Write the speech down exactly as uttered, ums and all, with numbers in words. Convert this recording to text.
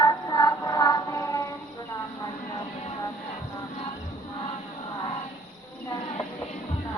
Amen. Pronaam Maria,